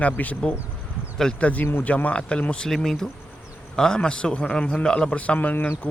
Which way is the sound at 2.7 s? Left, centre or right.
Centre.